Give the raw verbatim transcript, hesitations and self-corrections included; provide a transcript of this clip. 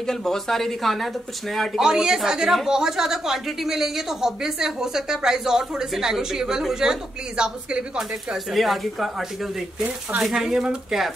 Article बहुत सारे दिखाना है तो कुछ नए आर्टिकल। और ये अगर आप बहुत ज्यादा क्वांटिटी में लेंगे तो ऑब्वियस है, हो सकता है प्राइस और थोड़े से नेगोशिएबल हो जाए, तो प्लीज आप उसके लिए भी कांटेक्ट कर सकते हैं। चलिए आगे का आर्टिकल देखते हैं। अब दिखाएंगे मैम कैप।